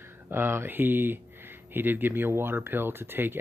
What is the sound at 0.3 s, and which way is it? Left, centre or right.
Speech, right.